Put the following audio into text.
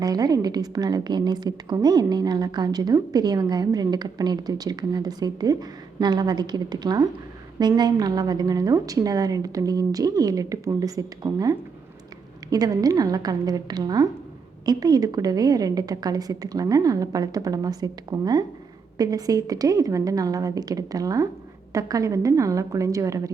கடாயில் 2 டீஸ்பூன் அளவுக்கு எண்ணெய் சேர்த்துக்கோங்க. எண்ணெய் நல்லா காஞ்சதும் பெரிய வெங்காயம் 2 கட் பண்ணி எடுத்து வச்சுருக்கேங்க. அதை சேர்த்து நல்லா வதக்கி எடுத்துக்கலாம். வெங்காயம் நல்லா வதங்கினதும் சின்னதாக 2 துண்டு இஞ்சி, 7-8 பூண்டு சேர்த்துக்கோங்க. இதை வந்து நல்லா கலந்து விட்டுடலாம். இப்போ இது கூடவே 2 தக்காளி சேர்த்துக்கலாங்க. நல்லா பழுத்த பழமாக சேர்த்துக்கோங்க. இப்போ இதை சேர்த்துட்டு இது வந்து நல்லா வதக்கி எடுத்துடலாம். தக்காளி வந்து நல்லா குழஞ்சி வர வரைக்கும்.